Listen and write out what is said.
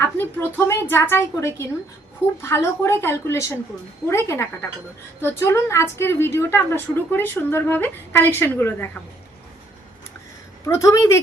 আপনি প্রথমে যাচাই করে কিনুন, খুব ভালো করে ক্যালকুলেশন করুন, করে কেনাকাটা করুন। তো চলুন আজকের ভিডিওটা আমরা শুরু করি, সুন্দরভাবে কালেকশনগুলো দেখাবো। প্রথমেই।